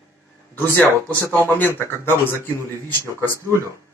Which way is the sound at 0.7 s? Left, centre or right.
Left.